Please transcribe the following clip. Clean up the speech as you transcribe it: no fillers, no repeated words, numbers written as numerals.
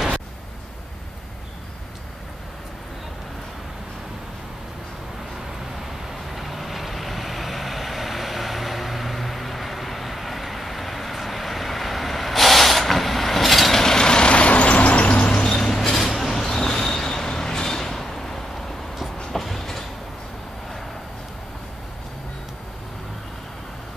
(no speech)